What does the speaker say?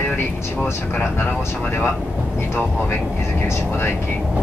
より1号車から7号車までは伊東方面伊豆急下田駅。